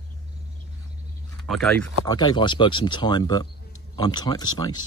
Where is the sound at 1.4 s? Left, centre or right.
Centre.